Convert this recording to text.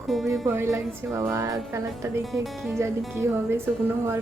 খুবই ভয় লাগছে বাবা, কালারটা দেখে কি জানি কি হবে শুকনো হওয়ার।